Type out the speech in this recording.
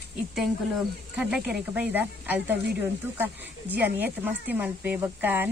ಇತ್ತೆಂಕುಲು ಕಡ್ಲಕೆರೆಕ್ ಬೈದ ಅಲ್ತ ವಿಡಿಯೋ ತೂಕ ಜಿಯಾನ್ ಏತ್ ಮಸ್ತಿ ಮಲ್ಪೆ ಬೊಕ್ಕ.